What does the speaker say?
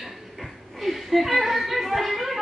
I hurt myself.